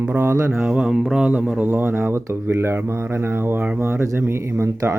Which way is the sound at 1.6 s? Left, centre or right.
Right.